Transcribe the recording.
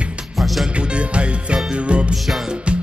Passion to the heights of eruption.